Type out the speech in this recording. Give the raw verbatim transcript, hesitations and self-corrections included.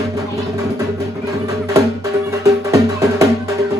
(no speech)